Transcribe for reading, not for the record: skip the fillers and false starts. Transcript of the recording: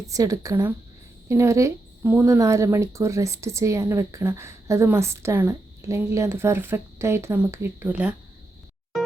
എടുക്കണം. പിന്നെ ഒരു 3-4 മണിക്കൂർ റെസ്റ്റ് ചെയ്യാൻ വെക്കണം. അത് മസ്റ്റാണ്, ഇല്ലെങ്കിൽ അത് പെർഫെക്റ്റായിട്ട് നമുക്ക് കിട്ടില്ല.